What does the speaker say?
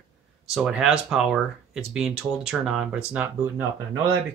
So it has power, it's being told to turn on, but it's not booting up. And I know that